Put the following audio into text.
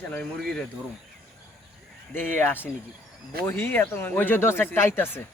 ওই মুরগিরে ধরুম, দেখি আসে নাকি। বহি এত। ওই যে দোস্ত একটা আইতাছে।